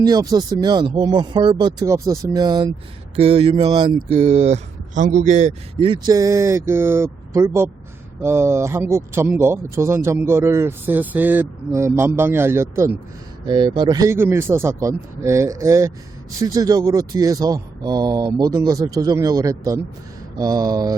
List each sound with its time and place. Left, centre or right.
0.0 s speech: centre
6.1 s speech: centre